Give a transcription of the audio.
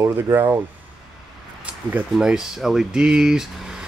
Low to the ground. We got the nice LEDs.